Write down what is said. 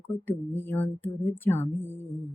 তুমি অন্তর্যামী।